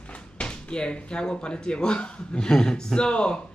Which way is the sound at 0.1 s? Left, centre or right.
Centre.